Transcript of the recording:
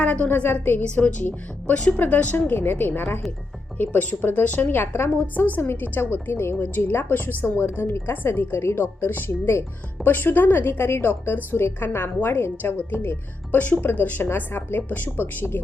12/2023 रोजी पशुप्रदर्शन घेण्यात येणार आहे. हे पशुप्रदर्शन यात्रा महोत्सव समितीच्या वतीने व जिल्हा पशुसंवर्धन विकास अधिकारी डॉक्टर शिंदे, पशुधन अधिकारी डॉक्टर सुरेखा नामवाड यांच्या वतीने पशुप्रदर्शनास आपले पशुपक्षी घेऊन.